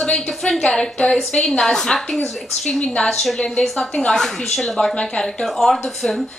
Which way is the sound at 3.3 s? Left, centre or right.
Centre.